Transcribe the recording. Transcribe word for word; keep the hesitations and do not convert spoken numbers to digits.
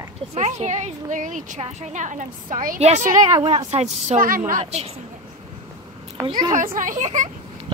My hair is literally trash right now, and I'm sorry about it. Yesterday I went outside so much. but I'm not fixing it. Your Where's my car's not here.